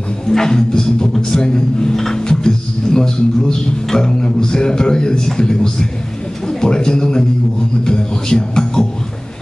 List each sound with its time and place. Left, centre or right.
0.3 s speech: centre